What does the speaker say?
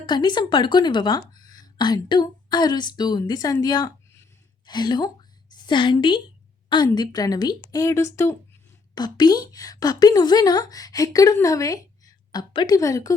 కనీసం పడుకోనివ్వవా అంటూ అరుస్తూ ఉంది సంధ్య. హలో శాండీ అంది ప్రణవి ఏడుస్తూ. పప్పీ పప్పీ నువ్వేనా? ఎక్కడున్నావే? అప్పటి వరకు.